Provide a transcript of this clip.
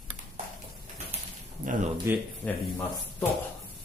なので、やりますと。